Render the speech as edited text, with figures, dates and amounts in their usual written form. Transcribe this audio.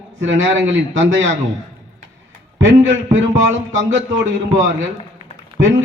சில நேரங்களில் தந்தையாகவும். பெண்கள் பெரும்பாலும் தங்கத்தோடு விரும்புவார்கள். பெண்கள்.